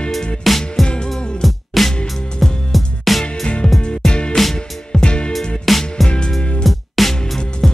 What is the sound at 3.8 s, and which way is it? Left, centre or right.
Music, left.